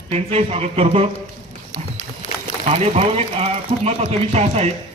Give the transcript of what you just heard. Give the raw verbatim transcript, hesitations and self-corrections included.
त्यांचंही स्वागत करतो. आणि भाऊ, एक अ, खूप महत्वाचा विषय असा आहे.